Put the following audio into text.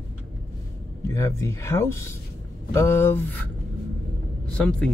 You have the House of something.